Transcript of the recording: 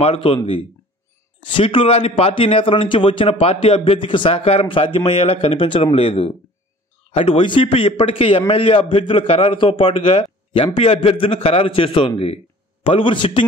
మారుతోంది. సీట్లు రాని పార్టీ నేతల నుంచి వచ్చిన పార్టీ అభ్యర్థికి సహకారం సాధ్యమయ్యేలా కనిపించడం లేదు. అటు వైసీపీ ఇప్పటికే ఎమ్మెల్యే అభ్యర్థుల ఖరారుతో పాటుగా ఎంపీ అభ్యర్థిని ఖరారు చేస్తోంది. పలువురు సిట్టింగ్